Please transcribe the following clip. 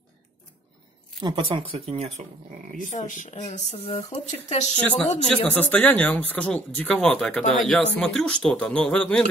Ну, пацан, кстати, не особо, по-моему, есть Саш, хочет. Хлопчик теж голодний. Честно, Честно, состояние, я вам скажу, диковатое, когда я Погоди, погоди. Смотрю что-то, но в этот момент.